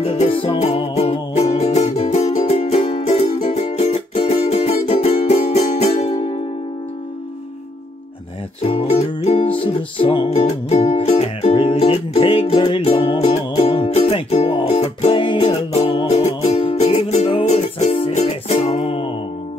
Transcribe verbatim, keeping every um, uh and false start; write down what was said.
Of the song. And that's all there is to the song. And it really didn't take very long. Thank you all for playing along, even though it's a silly song.